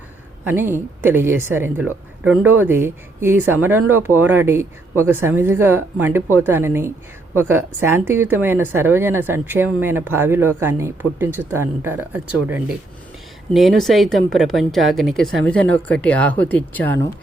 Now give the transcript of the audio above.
అని తెలియజేశారు ఇందులో. రెండవది, ఈ సమరంలో పోరాడి ఒక సమిధిగా మండిపోతానని, ఒక శాంతియుతమైన సర్వజన సంక్షేమమైన భావిలోకాన్ని పుట్టించుతానంటారు. అది చూడండి. నేను సైతం ప్రపంచాగ్నికి సమిధనొక్కటి ఆహుతిచ్చాను.